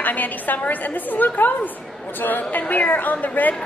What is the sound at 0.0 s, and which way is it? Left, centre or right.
A woman's voice, left.